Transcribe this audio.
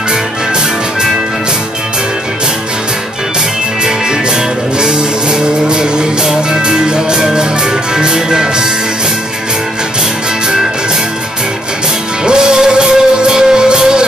We gonna roll, roll, roll, we gonna be alright. Here we go. Roll, roll, roll, roll.